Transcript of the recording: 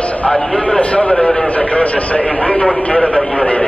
And numerous other areas across the city, we don't care about your area.